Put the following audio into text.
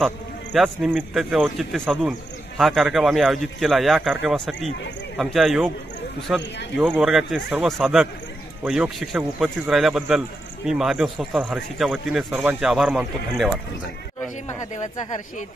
त्याच निमित्ताचे औचित्य साधून हा कार्यक्रम आम्ही आयोजित केला. या कार्यक्रमासाठी आमच्या योग पुसद योग वर्गाचे सर्व साधक व योग शिक्षक उपस्थित राहिल्याबद्दल मी महादेव संस्थान हर्षीच्या वतीने सर्वांचे आभार मानतो. धन्यवाद. रोजी महादेवाचा हर्षी.